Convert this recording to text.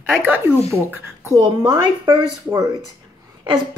I got you a book called My First Words. As